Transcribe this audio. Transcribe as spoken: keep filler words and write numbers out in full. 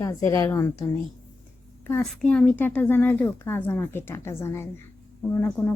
কাজের আর অন্ত নেই। কাজকে আমি টাটা জানালেও কাজ আমাকে টাটা জানায় না। কোনো না কোনো।